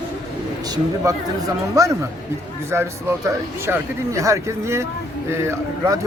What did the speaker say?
Şimdi baktığınız zaman var mı? Güzel bir slow şarkı dinliyor. Herkes niye radyo